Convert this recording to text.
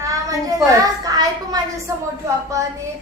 म्हणजे ना काय पण माझ्या समोर ठेवू आपण.